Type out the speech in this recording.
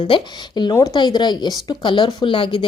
ಇಲ್ಲಿ ನೋಡ್ತಾ ಇದ್ರೆ ಎಷ್ಟು ಕಲರ್ಫುಲ್ ಆಗಿದೆ.